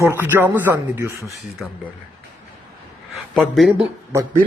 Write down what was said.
Korkacağımı zannediyorsun sizden böyle. Bak beni.